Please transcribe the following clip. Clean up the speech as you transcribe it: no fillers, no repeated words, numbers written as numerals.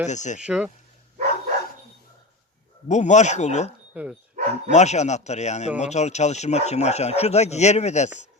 Vitesi. Şu. Bu marş kolu. Evet. Marş anahtarı yani. Tamam. Motor çalıştırmak için marş anahtarı. Şu da geri vites.